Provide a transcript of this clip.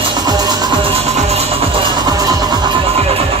Feel good.